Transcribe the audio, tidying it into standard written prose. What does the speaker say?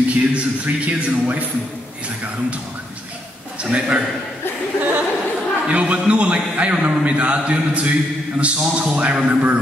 Kids and three kids and a wife, and he's like, I don't talk. He's like, it's a nightmare. You know, but no, like, I remember my dad doing it too, and the song's called I Remember It.